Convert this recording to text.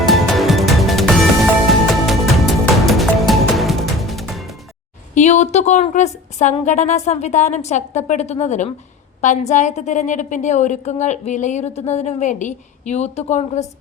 Youth Congress സംഘടനാ സംവിധാനം ശക്തിപ്പെടുത്തുന്നതിനും പഞ്ചായത്ത് തിരഞ്ഞെടുപ്പിന്റെ ഒരുക്കങ്ങൾ വിലയിരുത്തുന്നതിനും വേണ്ടി യൂത്ത് കോൺഗ്രസ്.